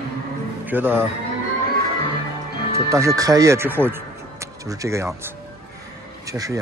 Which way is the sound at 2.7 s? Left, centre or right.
Centre.